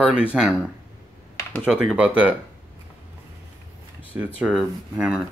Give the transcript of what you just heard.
Harley's hammer. What y'all think about that? See, it's her hammer.